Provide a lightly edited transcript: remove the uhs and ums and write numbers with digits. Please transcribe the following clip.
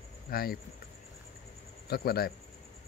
Đây, rất là đẹp.